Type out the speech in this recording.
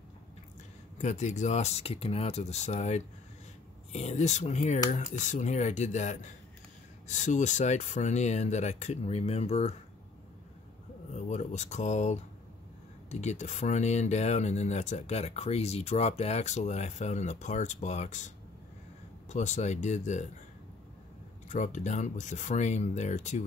Got the exhaust kicking out to the side. And this one here, I did that suicide front end that I couldn't remember what it was called, to get the front end down, and then that's got a crazy dropped axle that I found in the parts box. Plus I did the dropped it down with the frame there too.